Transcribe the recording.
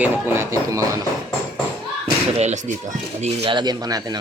Na po natin itong mga ano, mozzarelas dito. Lalagyan pa natin ng